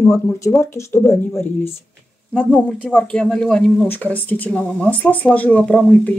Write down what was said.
От мультиварки, чтобы они варились. На дно мультиварки я налила немножко растительного масла, сложила промытые